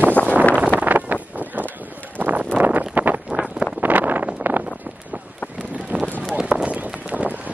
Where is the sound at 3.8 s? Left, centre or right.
Right.